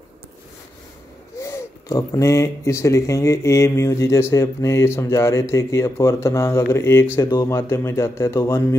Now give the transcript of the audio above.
तो अपने इसे लिखेंगे ए म्यू जी, जैसे अपने ये समझा रहे थे कि अपवर्तनांक अगर 1 से 2 माध्यम में जाता है तो 1 म्यू।